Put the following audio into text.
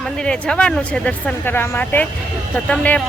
મંદિરે જવાનું છે દર્શન કરવા માટે. તો તમને.